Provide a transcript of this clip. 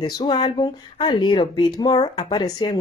De su álbum A Little Bit More aparecía en